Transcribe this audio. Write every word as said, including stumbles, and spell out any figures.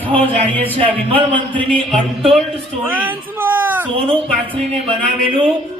જાણીએ છીએ આ વિમલ મંત્રીની અનટોલ્ડ સ્ટોરી, સોનું પાથરીને બનાવેલું.